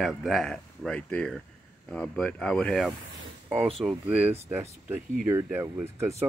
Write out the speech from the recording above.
Have that right there. But I would have also this, that's the heater that was, because